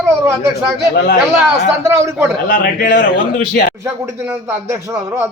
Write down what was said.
ಅವರು ಅಧ್ಯಕ್ಷ ಆಗ್ಲಿ, ಎಲ್ಲ ಹಸ್ತಾಂತರ ಅವ್ರಿಗೆ ಕೊಡ್ರಿ. ಎಲ್ಲ ರೆಡ್ಡಿ ಹೇಳೋರೆ ಒಂದು ವಿಷಯ. ವಿಷ ಕುಡಿತೀನಿ ಅಂತ ಅಧ್ಯಕ್ಷರಾದ್ರು.